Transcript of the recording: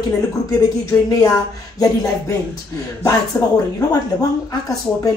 Ke na le group e be ke joinne ya di-live band. Ba tseba gore, you know what, Lebohang a ka se opele.